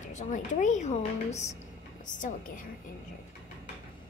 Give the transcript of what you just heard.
There's only 3 holes, but still get her injured.